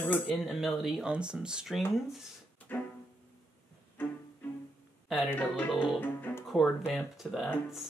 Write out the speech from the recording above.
Wrote in a melody on some strings. Added a little chord vamp to that.